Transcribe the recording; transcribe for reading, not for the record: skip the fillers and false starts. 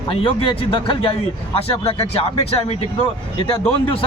आणि योग्य याची दखल घ्यावी अशा प्रकारची अपेक्षा आम्ही टिकतो. येत्या 2 दिवसात.